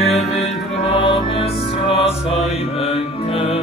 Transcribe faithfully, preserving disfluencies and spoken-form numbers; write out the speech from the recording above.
Wytrwały skracaj mękę.